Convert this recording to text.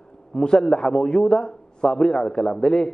مسلحة موجودة صابرين على الكلام ده. ليه؟